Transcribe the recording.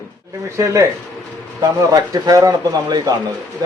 മെഷീനിലെ കാണുന്ന റെക്ടിഫയർ ആണ് ഇപ്പൊ നമ്മൾ ഈ കാണുന്നത്. ഇത്.